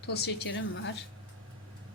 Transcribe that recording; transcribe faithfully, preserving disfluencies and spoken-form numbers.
Toz şekerim var.